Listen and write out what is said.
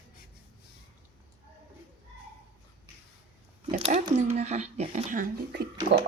เดี๋ยวแป๊บนึงนะคะ เดี๋ยวแอดหา liquid ก่อน